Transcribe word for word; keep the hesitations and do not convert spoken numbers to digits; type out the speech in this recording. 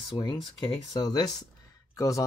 Wings. Okay, so this goes on.